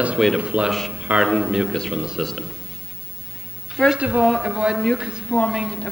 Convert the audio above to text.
Best way to flush hardened mucus from the system? First of all, avoid mucus-forming